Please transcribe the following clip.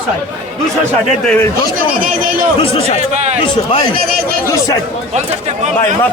260, 260, 200 ভাই, 260 ভাই।